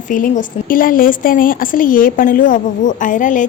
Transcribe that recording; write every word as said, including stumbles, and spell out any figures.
Feeling వస్తుంది. ఇలా లేస్తేనే అసలు ఏ పనులు అవ్వవు. ఐరా.